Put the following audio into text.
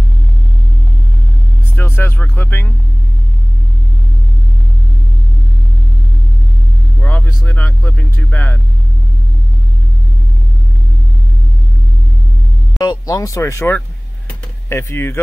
Still says we're clipping. We're obviously not clipping too bad. So, long story short, if you go